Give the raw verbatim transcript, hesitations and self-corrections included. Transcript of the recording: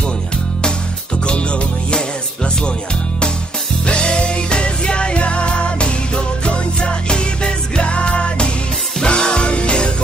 Słonia, to kondom jest dla słonia. Wejdę z jajami do końca i bez granic. Mam wielką